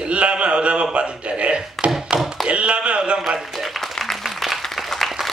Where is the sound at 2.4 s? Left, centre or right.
Right.